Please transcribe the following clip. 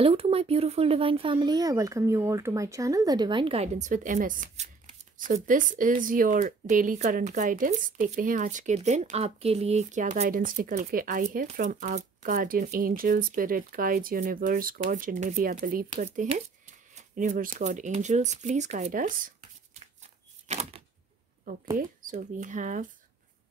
Hello to my beautiful divine family. I welcome you all to my channel, The Divine Guidance with MS. So this is your daily current guidance. देखते हैं आज के दिन आपके लिए क्या guidance निकल के आई है from our guardian angels, spirit guides, universe, God, जिनमें भी आप believe करते हैं। Universe, God, angels, please guide us. Okay, so we have